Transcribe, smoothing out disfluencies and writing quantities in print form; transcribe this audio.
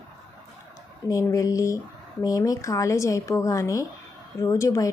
నేను వెళ్ళి మేమే కాలేజ్ అయిపోగానే రోజు బయట.